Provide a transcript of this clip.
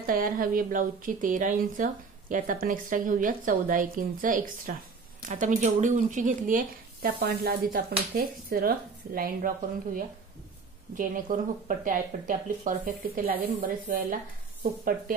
तयार हवी आहे ब्लाऊजची 13 इंच, यात आपण एक्स्ट्रा घेऊया 14 एक इंच एक्स्ट्रा. आता मी जेवढी उंची घेतली आहे त्या पॉईंटला आधीच आपण इथे सरळ लाईन ड्रॉ करून घेऊया, जेणेकरून हुकपट्टी आयपट्टी आपली परफेक्ट इथे लागेल. बरेच वेळेला हुकपट्टी.